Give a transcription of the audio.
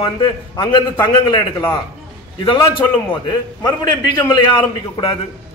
வந்து அங்கிருந்து தங்கங்களை எடுக்கலாம். இதெல்லாம் சொல்லும் போது மறுபடியும் பிஜிஎம்எல் ஏன் ஆரம்பிக்க கூடாது?